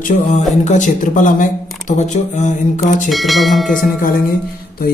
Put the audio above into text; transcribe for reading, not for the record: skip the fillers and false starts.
बच्चों इनका क्षेत्रफल हमें, तो बच्चों इनका क्षेत्रफल हम कैसे निकालेंगे, तो।